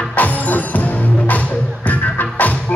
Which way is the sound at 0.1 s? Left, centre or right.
Left.